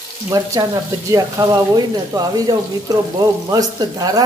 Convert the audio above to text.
મરચાના ભજીયા ખાવા હોય ને તો આવી જાઓ મિત્રો, બહુ મસ્ત ધારા.